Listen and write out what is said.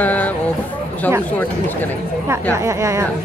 Of zo'n soort instelling. Ja.